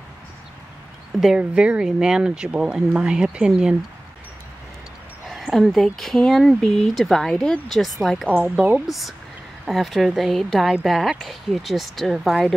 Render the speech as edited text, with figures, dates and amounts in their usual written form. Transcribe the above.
They're very manageable in my opinion. They can be divided just like all bulbs. After they die back, you just divide